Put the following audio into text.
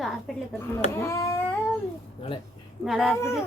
ಹಾಸ್ಪಿಟ್ಲಿಗೆ ಕರ್ಕೊಂಡು ಹೋದ. ನಾಳೆ. ನಾಳೆ ಹಾಸ್ಪಿಟ್ಲಿಗೆ.